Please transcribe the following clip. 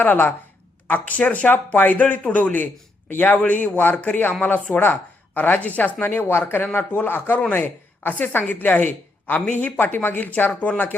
अक्षरशः पायदळी तुडवले. यावेळी वारकरी आम्हाला सोडा, राज्य शासनाने वारकऱ्यांना टोल आकारू नये असे सांगितले आहे. आम्हीही पाठीमागील 4 टोल नाक्यावर.